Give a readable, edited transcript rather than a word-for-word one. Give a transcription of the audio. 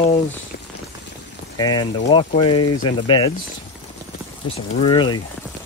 And the walkways and the beds. There's some really